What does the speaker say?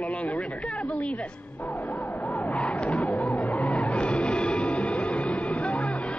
Along the river. You gotta believe us.